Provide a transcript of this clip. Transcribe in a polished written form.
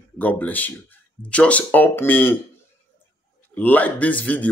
God bless you. Just help me like this video.